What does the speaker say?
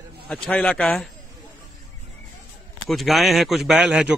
अच्छा इलाका है, कुछ गायें हैं, कुछ बैल है जो।